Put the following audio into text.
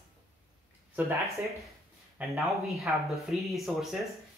So that's it. And now we have the free resources.